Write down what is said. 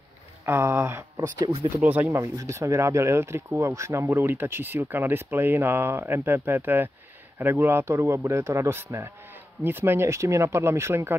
A prostě už by to bylo zajímavé, už bychom vyráběli elektriku a už nám budou lítat čísílka na displeji, na MPPT regulátoru a bude to radostné. Nicméně ještě mě napadla myšlenka,